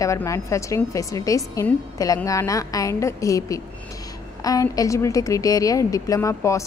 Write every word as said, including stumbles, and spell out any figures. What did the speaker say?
Our manufacturing facilities in Telangana and A P. And eligibility criteria: diploma pass.